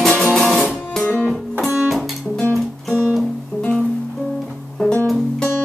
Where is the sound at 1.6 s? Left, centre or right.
Centre.